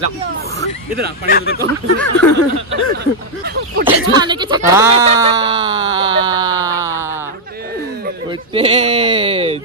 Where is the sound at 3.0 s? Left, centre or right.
Right.